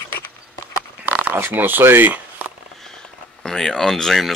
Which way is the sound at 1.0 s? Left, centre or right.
Right.